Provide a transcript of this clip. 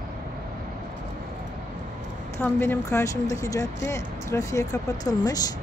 Tam benim karşımdaki cadde trafiğe kapatılmış.